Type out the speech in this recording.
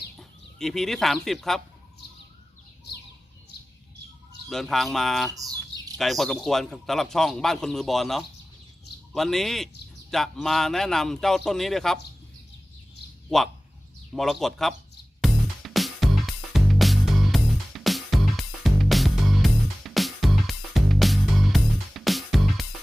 EP ที่ 30 ครับ เดินทางมาไกลพอสมควรสำหรับช่องบ้านคนมือบอลเนาะวันนี้จะมาแนะนำเจ้าต้นนี้เลยครับ กวักมรกตครับ